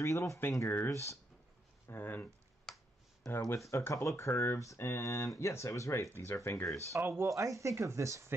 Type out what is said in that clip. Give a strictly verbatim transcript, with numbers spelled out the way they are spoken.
Three little fingers, and uh, with a couple of curves, and yes, I was right. These are fingers. Oh, well, I think of this